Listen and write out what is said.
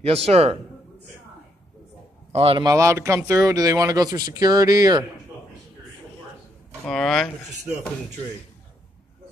Yes, sir. All right, am I allowed to come through? Do they want to go through security or? All right. Put your stuff in the tray.